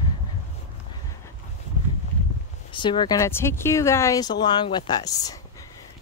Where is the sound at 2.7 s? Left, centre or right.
Centre.